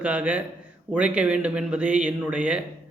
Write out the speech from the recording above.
உழைக்க வேண்டும் என்பதே என்னுடைய.